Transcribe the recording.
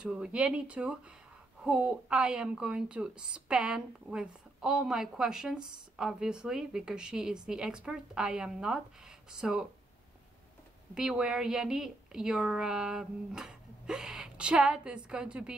To Yennie too, who I am going to spam with all my questions, obviously, because she is the expert. I am not. So beware, Yennie, your chat is going to be